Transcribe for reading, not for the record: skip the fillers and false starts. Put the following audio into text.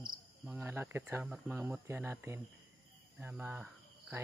Mga lucky charm at mga mutya natin na.